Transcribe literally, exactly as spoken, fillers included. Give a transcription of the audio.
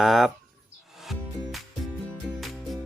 บ